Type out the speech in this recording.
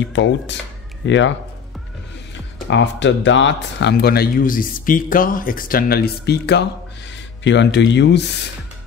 Port here. After that, I'm gonna use a speaker, external speaker, if you want to use.